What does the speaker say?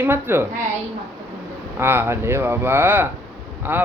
মাত্র? হ্যাঁ, এই মাত্র ঘুম থেকে। আরে বাবা।